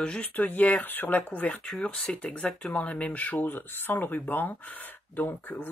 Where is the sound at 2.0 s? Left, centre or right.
Centre.